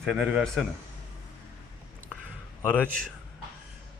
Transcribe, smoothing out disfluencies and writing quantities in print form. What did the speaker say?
Feneri versene. Araç.